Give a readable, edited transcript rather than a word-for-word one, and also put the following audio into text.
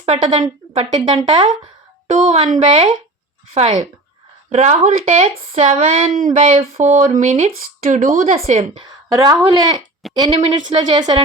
పట్టిద్దంట? 2 1/5. Rahul takes 7/4 minutes to do the same. Rahul ఎన్ని మినిట్స్లో చేశారంటే?